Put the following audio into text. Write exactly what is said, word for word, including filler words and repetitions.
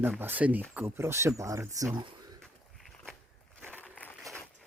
Na baseniku, proszę bardzo.